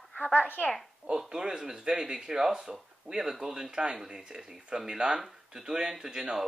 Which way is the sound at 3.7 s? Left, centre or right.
Right.